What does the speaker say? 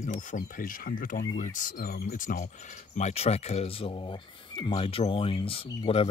From page 100 onwards, it's now my trackers or my drawings, whatever.